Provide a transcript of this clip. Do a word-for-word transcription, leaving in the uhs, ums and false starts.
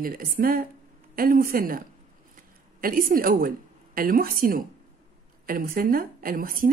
الأسماء المثنى. الاسم الأول المحسن، المثنى المحسنان.